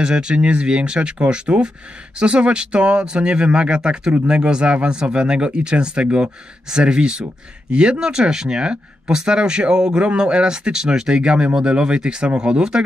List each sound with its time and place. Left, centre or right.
0.0 s speech: centre